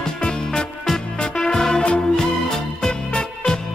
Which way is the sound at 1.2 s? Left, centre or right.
Left.